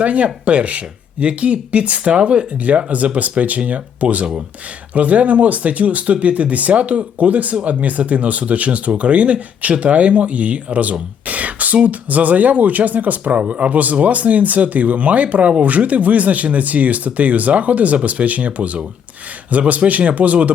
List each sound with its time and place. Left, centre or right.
0.0 s speech: right
13.4 s speech: right